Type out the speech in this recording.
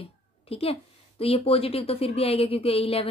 ठीक है। तो ये पॉजिटिव तो फिर भी आएगा क्योंकि 11।